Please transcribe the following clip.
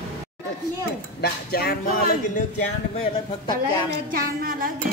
ដាក់ចានមកឥឡូវគេលើកចានទៅវិញឥឡូវផឹកទឹកចាន លើកចានមកឥឡូវគេ។